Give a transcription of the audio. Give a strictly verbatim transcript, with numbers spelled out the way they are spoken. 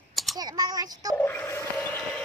ជាបើកឡើងស្ទុះ។